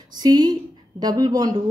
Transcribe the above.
C double bond.